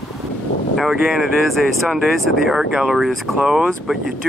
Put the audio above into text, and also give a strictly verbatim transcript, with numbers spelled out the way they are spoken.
Now again, it is a Sunday, so the art gallery is closed, but you do